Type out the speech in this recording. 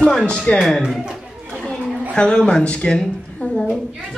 Munchkin. Hello, Munchkin. Hello.